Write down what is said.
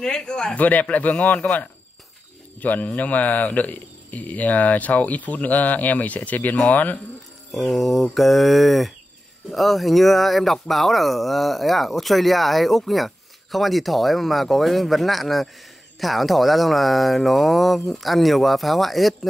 Vừa đẹp lại vừa ngon các bạn ạ. Chuẩn, nhưng mà đợi sau ít phút nữa anh em mình sẽ chế biến món. Ok. Hình như em đọc báo là ở ấy à, Australia hay Úc nhỉ? Không ăn thịt thỏ ấy mà có cái vấn nạn là thả con thỏ ra xong là nó ăn nhiều quá phá hoại hết.